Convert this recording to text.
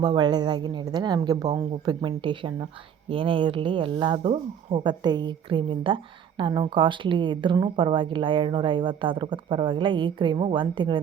ಒಳ್ಳೆಯದಾಗಿ ನೀಡಿದರೆ ನಮಗೆ ಬೊಂಗು, ಪಿಗ್ಮೆಂಟೇಷನ್ನು ಏನೇ ಇರಲಿ ಎಲ್ಲದು ಹೋಗುತ್ತೆ ಈ ಕ್ರೀಮಿಂದ. ನಾನು ಕಾಸ್ಟ್ಲಿ ಇದ್ರೂ ಪರವಾಗಿಲ್ಲ, 250 ಆದರೂ ಪರವಾಗಿಲ್ಲ, ಈ ಕ್ರೀಮು ಒಂದು ತಿಂಗಳಿಂದ.